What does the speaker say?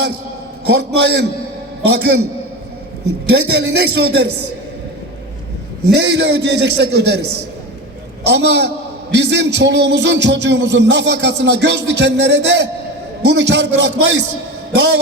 Korkmayın. Bakın, bedeli neyse öderiz. Neyle ödeyeceksek öderiz. Ama bizim çoluğumuzun çocuğumuzun nafakasına göz dikenlere de bunu kar bırakmayız. Daha